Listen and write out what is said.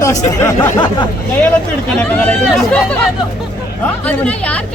ಕೈಯಲ್ಲಂತೂ ಹಿಡ್ಕೊಳಕ್ಕಾಗಲ್ಲ ಇದನ್ನ. ಅದನ್ನ ಯಾರ್.